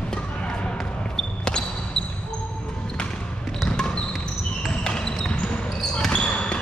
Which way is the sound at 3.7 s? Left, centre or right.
Left.